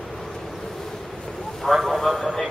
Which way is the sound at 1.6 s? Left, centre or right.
Centre.